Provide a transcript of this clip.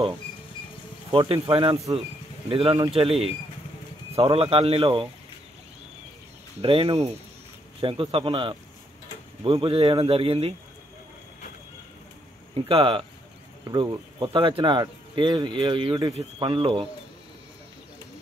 14 finance నిధుల నుంచి వెళ్ళి సౌరల కాలనీలో డ్రైను శంకుస్థాపన భూమి పూజ చేయడం జరిగింది. ఇంకా ఇప్పుడు కొత్తగా వచ్చిన యూడిఫి ఫండ్లో.